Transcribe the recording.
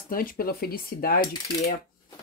Bastante pela felicidade que é.